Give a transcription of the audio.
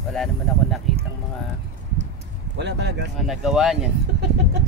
Wala naman ako nakitang mga Wala talaga. Mga nagawa niya.